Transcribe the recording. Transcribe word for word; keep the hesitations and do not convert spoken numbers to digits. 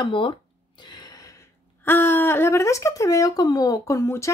Amor. Ah, la verdad es que te veo como con mucha